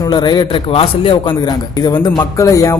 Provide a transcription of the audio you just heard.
உள்ள railway track வாசல்லே உட்காந்துக்கிறாங்க. இதை வந்து மக்களை.